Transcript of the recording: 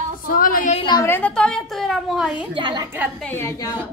Solo yo y la Brenda todavía estuviéramos ahí. Ya la canté, ya.